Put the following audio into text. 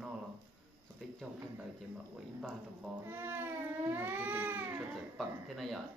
Noj los txog 30 kiag ntawd ces mam ua ib npag rau qhov cho txawm peem thiab na yom.